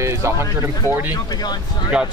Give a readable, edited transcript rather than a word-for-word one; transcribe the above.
Is 140. We got